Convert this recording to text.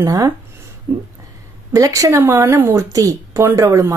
விலட்சணமான மூர்த்தி போன்றவளுமாக.